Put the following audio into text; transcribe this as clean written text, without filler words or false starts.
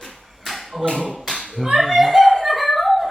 โอ้โห